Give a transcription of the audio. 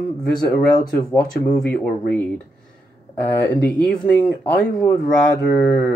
Visit a relative, watch a movie, or read. In the evening, I would rather